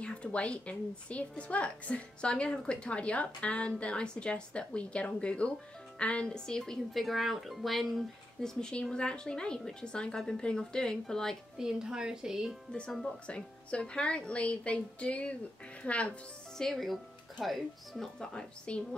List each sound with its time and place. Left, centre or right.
0.0 s a woman's voice: left
11.5 s speech: centre
13.3 s a woman's voice: left
16.5 s speech: centre